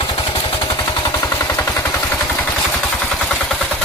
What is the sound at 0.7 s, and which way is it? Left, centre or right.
Machine gun, left.